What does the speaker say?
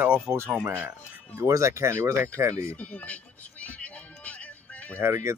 Old folks home at? Where's that candy? Where's that candy? We had to get.